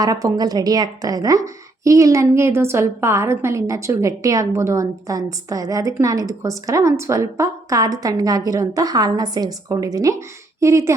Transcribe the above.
ಖಾರ ಪೊಂಗಲ್ ರೆಡಿ ಆಗ್ತಾ ಇದೆ. ಈಗ ಇಲ್ಲಿ ನನಗೆ ಇದು ಸ್ವಲ್ಪ ಆರಿದ್ಮೇಲೆ ಇನ್ನೂ ಚೂರು ಗಟ್ಟಿ ಆಗ್ಬೋದು ಅಂತ ಅನಿಸ್ತಾ ಇದೆ. ಅದಕ್ಕೆ ನಾನು ಇದಕ್ಕೋಸ್ಕರ ಒಂದು ಸ್ವಲ್ಪ ಕಾದು ತಣ್ಣಗಾಗಿರೋಂಥ ಹಾಲನ್ನ ಸೇರಿಸ್ಕೊಂಡಿದ್ದೀನಿ. ಈ ರೀತಿ.